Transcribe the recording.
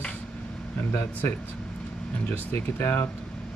And that's it. And just take it out.